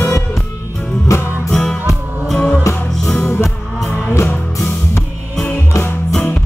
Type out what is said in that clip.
Itt van, hó a subája, jég a.